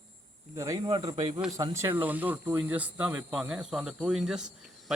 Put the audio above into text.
இந்த rain water pipe சன்ஷேடில் வந்து ஒரு 2 இன்ச்சஸ் தான் வைப்பாங்க. ஸோ அந்த 2 இன்ச்சஸ்.